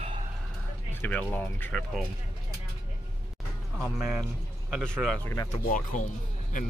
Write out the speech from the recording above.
It's gonna be a long trip home. Oh man, I just realized we're gonna have to walk home in